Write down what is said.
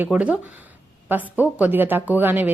వేయకూడదు. పసుపు కొద్దిగా తక్కువగానే.